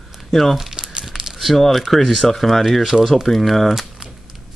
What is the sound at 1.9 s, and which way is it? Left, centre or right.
Speech, centre.